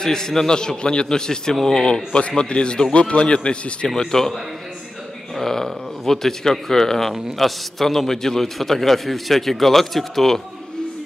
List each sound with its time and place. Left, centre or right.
0.0 s a man's voice: centre
2.1 s a man's voice: left
4.0 s a man's voice: centre